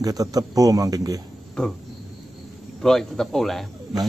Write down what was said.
Nggih tetep bo mangke nggih. Bo. Bo tetep oleh. Nah.